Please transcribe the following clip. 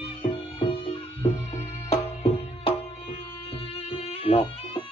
Loh.